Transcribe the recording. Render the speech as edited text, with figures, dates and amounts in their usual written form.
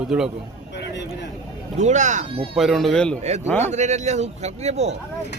దూడకు? దూడ. 32,000. ఏ దూడ రేట్ ఎట్లా? కరెక్ట్ చెప్పు.